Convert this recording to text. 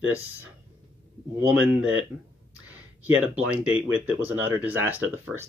This woman that he had a blind date with that was an utter disaster the first